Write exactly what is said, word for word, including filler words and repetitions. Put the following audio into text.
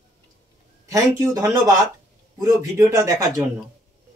Thank you, ধন্যবাদ পুরো ভিডিওটা দেখার জন্য।